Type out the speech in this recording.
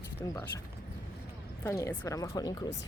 W tym barze. To nie jest w ramach all inclusive.